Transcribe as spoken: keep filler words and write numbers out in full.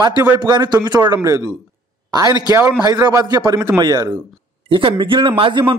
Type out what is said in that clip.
Party వైపు కానీ తొంగి చూడడం లేదు. ఆయన కేవలం హైదరాబాద్కే పరిమితమయ్యారు. ఇక మిగిలిన మాజీ మంత్రులు.